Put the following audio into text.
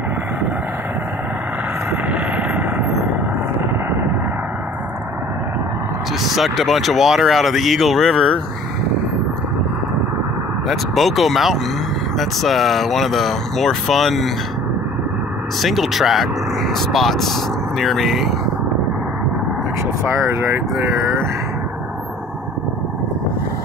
Just sucked a bunch of water out of the Eagle River. That's Boco Mountain. That's one of the more fun single track spots near me. Actual fire is right there.